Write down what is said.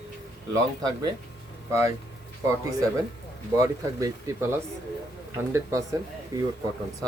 Long থাকবে প্রায় 47, body থাকবে 80 plus, 100% pure cotton.